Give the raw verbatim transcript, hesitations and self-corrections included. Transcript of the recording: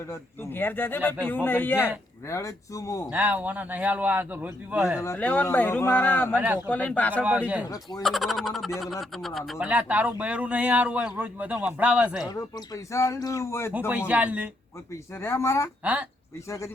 તું ઘેર જજે ભાઈ, પીવું નહીં યાર. રેડે જ છું હું. ના, ઓને નહીં હાલવા, આ તો રોજ પીવો હે. એટલે ઓન બૈરું મારા મને ધોકો લઈને પાછળ પડી તું. અરે કોઈ નહીં બોલે, મને બે ગ્લાસ તમારે આલો. ભલે આ તારું બૈરું નહીં હારું હોય, રોજ બધો વંભળાવે છે. અરે પણ પૈસા આલી દઉં હોય હું પૈસા આલી? કોઈ પૈસા રહ્યા મારા? હા. પૈસા કદી.